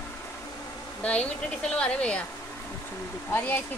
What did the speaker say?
2.5 metre की सलवार है भैया। और ये इसकी।